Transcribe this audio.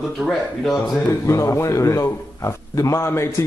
With the rap, you know what I'm saying? You know, when, you know, the Mom AT.